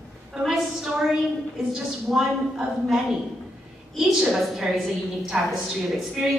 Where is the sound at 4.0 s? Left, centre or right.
Centre.